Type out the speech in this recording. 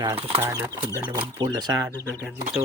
Kaso sana po dalawang pula sana na ganito.